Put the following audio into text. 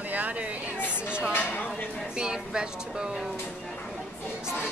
The other is Sichuan beef vegetable.